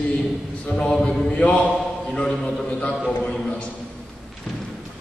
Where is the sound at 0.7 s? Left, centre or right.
Centre.